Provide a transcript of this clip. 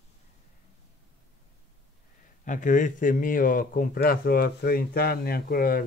Anche questo è mio, ho comprato a 30 anni, ancora.